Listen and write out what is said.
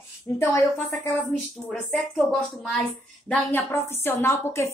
Então aí eu faço aquelas misturas, certo que eu gosto mais da linha profissional, porque